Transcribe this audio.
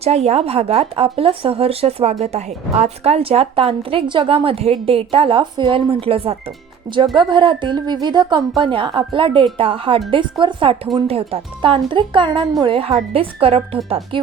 च्या या भागात आपलं सहर्ष स्वागत आहे. आजकालच्या तांत्रिक जगामध्ये डेटाला फ्युएल म्हटलं जातं. जगभरातील विविध कंपन्या आपला डेटा हार्ड डिस्कवर साठवून ठेवतात. तांत्रिक कारणांमुळे hard disk corrupt होतात.